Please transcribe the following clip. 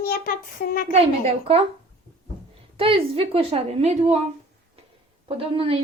Ja patrzę na Daj kamerę. mydełko. To jest zwykłe szare mydło. Podobno.